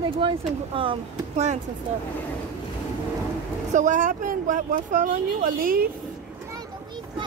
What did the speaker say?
They're growing some plants and stuff. So what happened? What fell on you? A leaf? Yeah, the leaf.